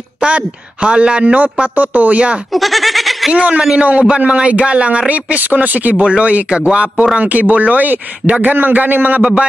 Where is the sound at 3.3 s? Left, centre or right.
Right.